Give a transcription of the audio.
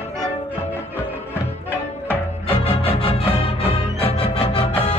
(no speech)